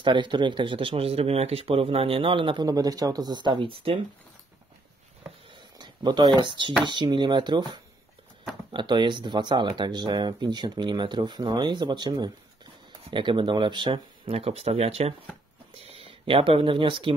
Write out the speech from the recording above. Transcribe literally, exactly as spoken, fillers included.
Starych trójek, także też może zrobimy jakieś porównanie, no ale na pewno będę chciał to zestawić z tym, bo to jest trzydzieści milimetrów, a to jest dwa cale, także pięćdziesiąt milimetrów. No i zobaczymy, jakie będą lepsze, jak obstawiacie. Ja pewne wnioski